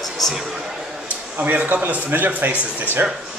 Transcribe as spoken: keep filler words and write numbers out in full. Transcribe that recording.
To see everyone. And we have a couple of familiar faces this year.